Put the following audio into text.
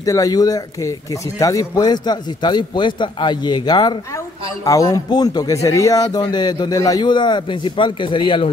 La ayuda que si está dispuesta a llegar a un punto, que sería donde la ayuda principal, que sería los